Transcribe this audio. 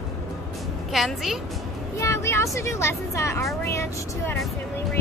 Kenzie? Yeah, we also do lessons at our ranch too, at our family ranch.